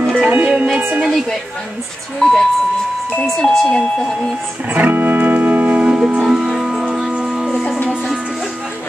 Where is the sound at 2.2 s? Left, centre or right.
Centre.